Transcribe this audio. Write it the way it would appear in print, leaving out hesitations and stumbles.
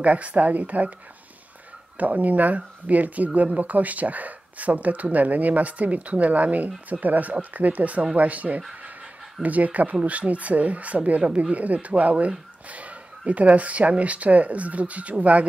Nogach stali, tak? To oni na wielkich głębokościach są te tunele. Nie ma z tymi tunelami, co teraz odkryte są właśnie, gdzie kapelusznicy sobie robili rytuały. I teraz chciałam jeszcze zwrócić uwagę.